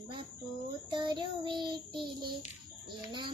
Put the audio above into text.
പൂത്തൊരു വീട്ടിലെ ഇണം.